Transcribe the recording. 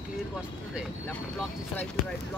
క్లియర్గా వస్తుంది. Left black చేసి రైట్, రైట్.